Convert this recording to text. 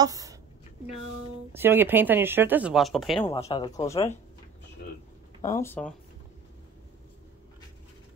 No. So you don't get paint on your shirt? This is washable paint. It will wash out of the clothes, right? Should. Also.